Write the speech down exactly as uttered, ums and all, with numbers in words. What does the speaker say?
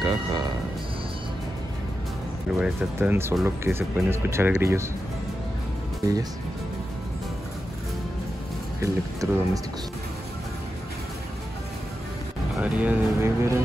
Cajas. El lugar está tan solo que se pueden escuchar grillos. Ellas. Electrodomésticos. Área de beber.